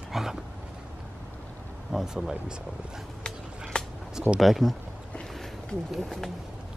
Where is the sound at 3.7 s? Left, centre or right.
Centre.